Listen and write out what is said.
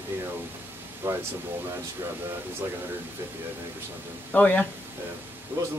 You know, ride symbol, and I just grabbed that. It was like 150, I think, or something. Oh yeah. Yeah. It wasn't.